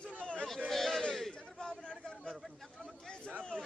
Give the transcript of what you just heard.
చంద్రబాబు నాయుడు గారి మీద పెట్టిన అక్రమ కేసులు.